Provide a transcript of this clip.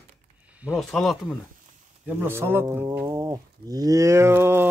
Мынау салаты, міне. Мынау салат. Йо.